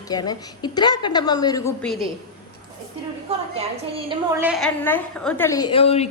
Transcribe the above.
ഇത്ര ആക്കണ്ട മമ്മി ഒരു കുപ്പിയില് ഇത്തിരി കൂടി കുറയ്ക്കാം. വെച്ചാൽ ഇതിന്റെ മുകളിൽ എണ്ണ തെളി.